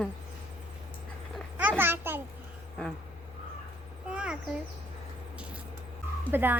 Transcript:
ആ. അപ്പോൾ ഇതാ.